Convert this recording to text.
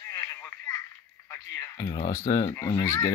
Là, je le vois plus. Ok, il est là. Lost it. And let's get.